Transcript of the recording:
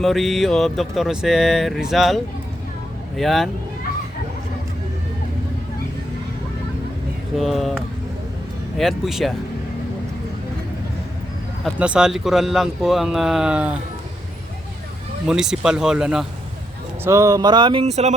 Memory of Dr. Jose Rizal. Ayan. So, ayan po siya. At nasa likuran lang po ang Municipal Hall, ano. So, maraming salamat.